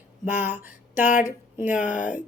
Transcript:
বা তার।